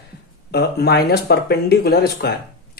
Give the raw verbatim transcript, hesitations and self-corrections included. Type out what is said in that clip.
minus perpendicular square.